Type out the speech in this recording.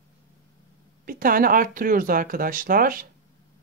Bir tane arttırıyoruz arkadaşlar.